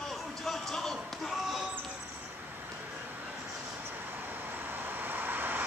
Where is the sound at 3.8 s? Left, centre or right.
Right.